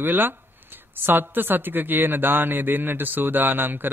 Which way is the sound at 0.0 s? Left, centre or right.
Right.